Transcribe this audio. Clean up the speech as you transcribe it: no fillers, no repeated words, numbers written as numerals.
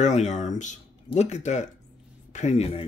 Trailing arms. Look at that pinion angle.